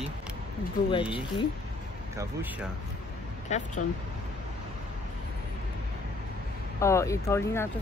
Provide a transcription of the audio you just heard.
Bułeczki. I kawusia. Kawczon. O, i Paulina tu.